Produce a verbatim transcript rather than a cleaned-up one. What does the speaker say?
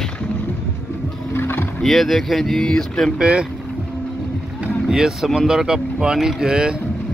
ये देखें जी, इस टाइम पे ये समंदर का पानी जो है।